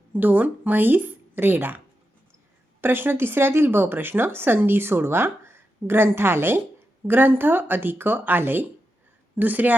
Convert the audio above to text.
2 म्हैस रेडा. प्रश्न तिसऱ्यातील ब प्रश्न, संधी सोडवा. ग्रंथालय, ग्रंथ अधिक आलय. दुसरे.